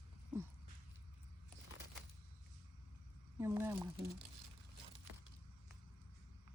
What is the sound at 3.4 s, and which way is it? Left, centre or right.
Speech, centre.